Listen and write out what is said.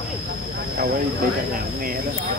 Câu đó đi trận nào cũng nghe hết đó.